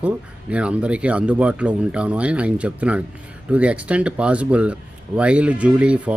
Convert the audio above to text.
నేను అందరికీ అందుబాటులో ఉంటాను అని ఆయన చెప్తున్నాడు. To the extent possible while Julie.